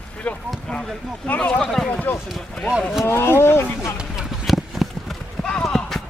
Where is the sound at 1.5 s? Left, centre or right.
Centre.